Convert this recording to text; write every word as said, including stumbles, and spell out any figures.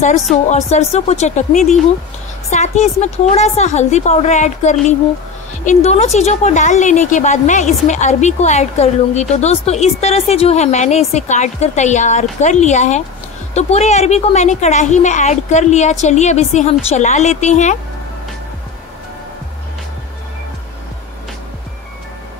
सरसों और सरसों को चटकने दी हूँ। साथ ही इसमें थोड़ा सा हल्दी पाउडर ऐड कर ली हूँ। इन दोनों चीज़ों को डाल लेने के बाद मैं इसमें अरबी को ऐड कर लूँगी। तो दोस्तों इस तरह से जो है मैंने इसे काट कर तैयार कर लिया है। तो पूरे अरबी को मैंने कढ़ाई में ऐड कर लिया। चलिए अब इसे हम चला लेते हैं।